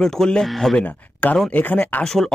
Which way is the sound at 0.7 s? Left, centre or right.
Left.